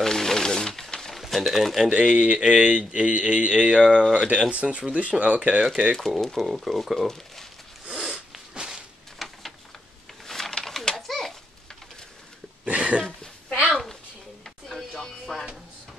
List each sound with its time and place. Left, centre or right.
0.0 s wild animals: centre
1.3 s speech: centre
2.0 s speech: right
5.9 s speech: centre
6.4 s speech: centre
8.5 s whip: centre
9.2 s a sound: centre
12.6 s a sound: right
13.7 s a sound: centre
14.8 s music: centre